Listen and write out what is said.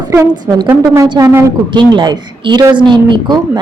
Friends, welcome to my channel cooking life. ఈరోజు నేను మీకు